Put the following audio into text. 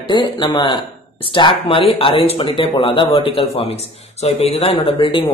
நம்ம ஸ்டாக் மாதிரி அரேஞ்ச் பண்ணிட்டே போகலாம். அதான் vertical farmings. So இப்போ இதுதான் என்னோட பில்டிங்.